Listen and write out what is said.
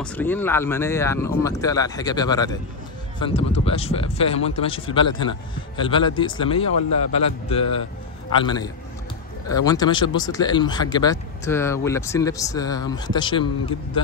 المصريين العلمانية يعني أمك تقلع الحجاب يا برادعي. فانت ما تبقاش فاهم وانت ماشي في البلد هنا، البلد دي إسلامية ولا بلد علمانية. وانت ماشي تبص تلاقي المحجبات واللابسين لبس محتشم جدا.